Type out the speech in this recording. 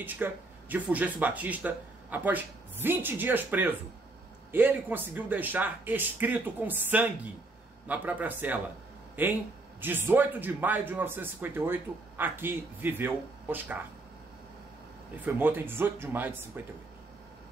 De Fulgêncio Batista, após 20 dias preso. Ele conseguiu deixar escrito com sangue na própria cela. Em 18 de maio de 1958, aqui viveu Oscar. Ele foi morto em 18 de maio de 58.